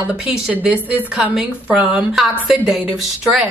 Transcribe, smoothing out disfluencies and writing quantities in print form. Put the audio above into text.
Alopecia. This is coming from oxidative stress.